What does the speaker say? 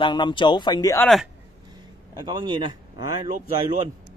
Đang nằm chấu phanh đĩa này. Đấy, các bác nhìn này. Đấy, lốp dày luôn.